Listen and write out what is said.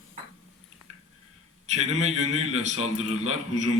Kelime yönüyle saldırırlar, hücum.